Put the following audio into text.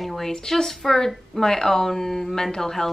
Anyways, just for my own mental health.